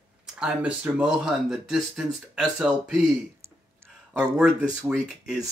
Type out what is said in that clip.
I'm Mr. Mohun, the distanced SLP. Our word this week is